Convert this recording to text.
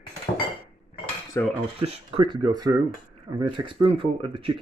So I'll just quickly go through. I'm going to take a spoonful of the chicken.